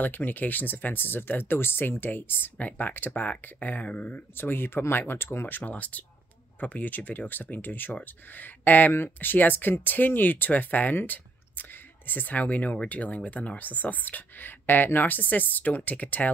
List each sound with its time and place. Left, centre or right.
0.0 s speech: left
2.5 s speech: left
3.5 s speech: left
4.4 s speech: left
5.7 s speech: left